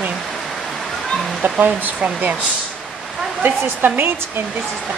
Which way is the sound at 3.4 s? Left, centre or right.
Right.